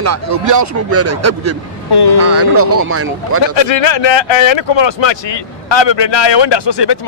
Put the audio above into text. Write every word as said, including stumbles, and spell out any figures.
Na obiara nso no gu yɛ dɛ egu gyem. Ɛno na ɔha ɔman no. Ɛti na na ɛyɛ ne Comoros match yi a bebree na yɛ wɔn da so sɛ yɛbɛtumi.